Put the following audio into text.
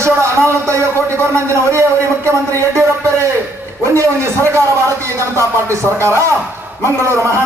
450 ಕೋಟಿ ಕೊರ್ನಂಜಿನ ಒರಿಯೇ ಒರಿ ಮುಖ್ಯಮಂತ್ರಿ ಯಡಿಯೂರಪ್ಪರೇ. ಒಂದೇ ಒಂದೇ ಸರ್ಕಾರ ಭಾರತೀಯ ಜನತಾ ಪಾರ್ಟಿ ಸರ್ಕಾರ. ಮಂಗಳೂರು ಮಹಾ.